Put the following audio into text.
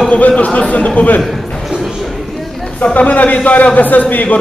Cuvântul și nu sunt de cuvânt. Săptămâna viitoare îl găsesc pe Igor.